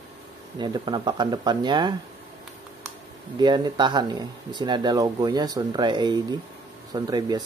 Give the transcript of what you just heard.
Ini ada penampakan depannya. Dia ini tahan ya. Di sini ada logonya Sonrai ID, Sonrai biasa.